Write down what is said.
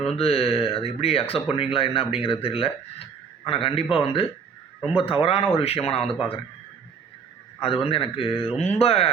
வந்து அது எப்படி அக்செப்ட் பண்ணுவீங்களா என்ன அப்படிங்கிறது தெரியல. ஆனால் கண்டிப்பாக வந்து ரொம்ப தவறான ஒரு விஷயமா நான் வந்து பார்க்குறேன். அது வந்து எனக்கு ரொம்ப.